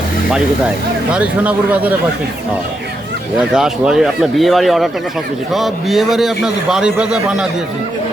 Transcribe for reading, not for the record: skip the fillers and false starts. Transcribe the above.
বাড়ি কোথায়? বাড়ি সোনাপুর বাজারের পাশে। ও, যা সোনালি আপনার বিয়ে বাড়ি অর্ডারটা সব কিছু? সব বিয়ে বাড়ি আপনার বাড়ি বাজার বানা দিয়েছি।